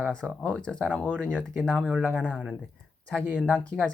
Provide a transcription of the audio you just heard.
올라가서 저 사람 어른이 어떻게 나무에 올라가나 하는데 자기 난 키가.